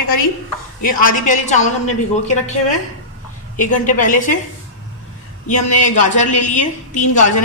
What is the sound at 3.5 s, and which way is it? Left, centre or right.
Speech, left.